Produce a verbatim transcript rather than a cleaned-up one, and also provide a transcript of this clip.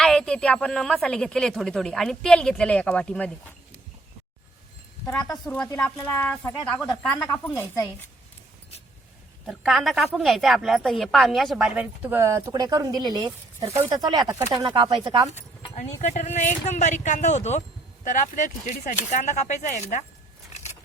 आहे ते ते आपण मसाले घेतलेले थोडे थोडे आणि तेल घेतलेलं आहे एका वाटीमध्ये. तर आता सुरुवातीला आपल्याला सगळ्यात अगोदर कांदा कापून घ्यायचा आहे. तर कांदा कापून घ्यायचा आहे आपल्याला. तर हे पहा, मी असे बारीक बारीक तुक- तुकडे करून दिलेले. तर कविता चालू आहे आता कटरनं कापायचं काम. आणि कटरनं एकदम बारीक कांदा होतो. तर आपल्या खिचडीसाठी कांदा कापायचा आहे एकदा.